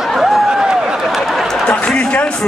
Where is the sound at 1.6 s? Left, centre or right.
Left.